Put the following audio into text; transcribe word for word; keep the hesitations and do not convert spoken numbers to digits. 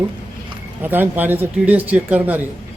आता आम्ही पाण्याचं T D S check करणार आहे.